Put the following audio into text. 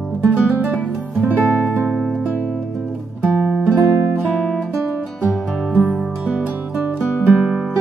(no speech)